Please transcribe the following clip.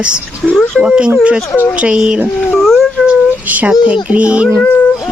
Walking trail, সাথে green.